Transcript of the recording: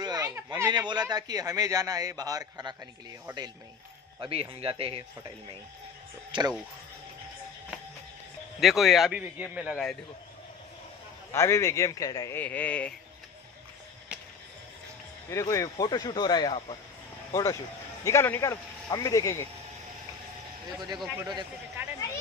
Mummy ने बोला था कि हमें जाना है बाहर खाना खाने के लिए होटल में। अभी हम जाते हैं होटल में, तो चलो। देखो, ये अभी भी गेम में लगा है, देखो, अभी भी गेम खेल रहा है। ए हे, ये देखो, ये फोटो शूट हो रहा है यहाँ पर। फोटो शूट निकालो, निकालो, हम भी देखेंगे। देखो, देखो, फोटो देखो।